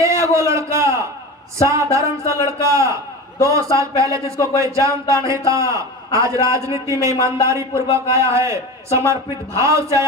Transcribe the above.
एगो लड़का, साधारण सा लड़का, 2 साल पहले जिसको कोई जानता नहीं था, आज राजनीति में ईमानदारी पूर्वक आया है, समर्पित भाव से आया।